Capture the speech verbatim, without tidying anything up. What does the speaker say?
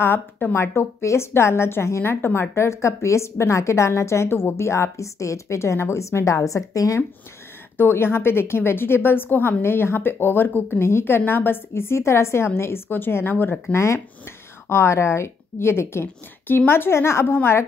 आप tomato paste डालना चाहें ना, टमाटर का पेस्ट बना के डालना चाहें तो वो भी आप इस स्टेज पे जो है ना वो इसमें डाल सकते हैं। तो यहाँ पे देखें वेजिटेबल्स को हमने यहाँ पे ओवर कुक नहीं करना, बस इसी तरह से हमने इसको जो है ना वो रखना है। और ये देखें कीमा जो है ना अब हमारा।